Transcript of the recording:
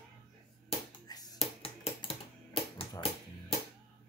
I'm trying to.